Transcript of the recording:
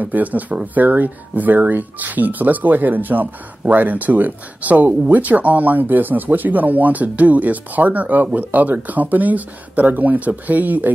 Business for very, very cheap. So let's go ahead and jump right into it. So with your online business, what you're going to want to do is partner up with other companies that are going to pay you a